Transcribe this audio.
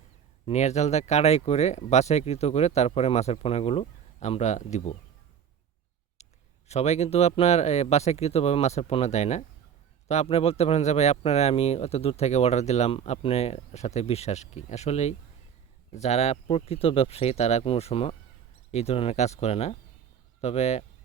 Net জালটা কাটাই করে বাছাইকৃত করে তারপরে মাছের পোনাগুলো আমরা দিব। সবাই কিন্তু আপনার বাছাইকৃতভাবে মাছের পোনা দেয় না। তো আপনি বলতে পারেন যে ভাই আপনারা আমি অত দূর থেকে অর্ডার দিলাম, আপনার সাথে বিশ্বাস কি? আসলেই যারা প্রকৃত ব্যবসায়ী তারা কোনো সময় এই ধরনের কাজ করে না। তবে।